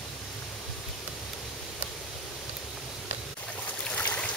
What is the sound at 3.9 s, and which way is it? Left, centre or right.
Stream, left.